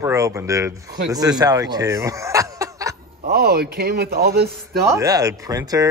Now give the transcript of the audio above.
Open, dude. This is how it came. Oh, it came with all this stuff? Yeah, a printer.